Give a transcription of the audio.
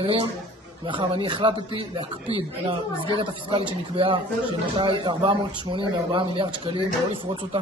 מאחר ואני החלטתי להקפיד על המסגרת הפיסקלית שנקבעה של 484 מיליארד שקלים ולא לפרוץ אותה.